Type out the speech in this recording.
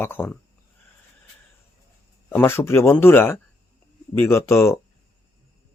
তখন। আমার সুপ্রিয় বন্ধুরা, বিগত